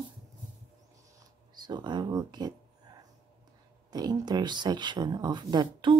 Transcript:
So I will get the intersection of the two.